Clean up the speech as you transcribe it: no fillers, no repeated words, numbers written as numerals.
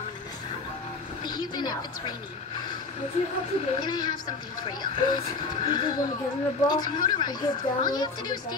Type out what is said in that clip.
Even if it's raining. What you have to do And I have something for you. is you either want to get in the ball It's motorized. or get downwards. All you have to do is stay.